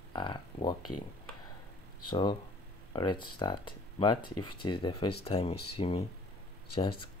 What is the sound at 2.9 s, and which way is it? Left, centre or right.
Speech, centre.